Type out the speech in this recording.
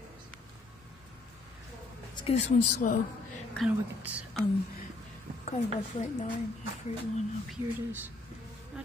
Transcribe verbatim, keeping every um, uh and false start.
Let's get this one slow, kind of like it's um, kind of like right nine, F right one up here it is.